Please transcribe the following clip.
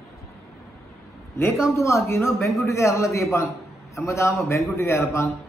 ලේකම්තුමා කියනවා බැංකු ටික ඇරලා තියපන්. හැමදාම බැංකු ටික ඇරපන්.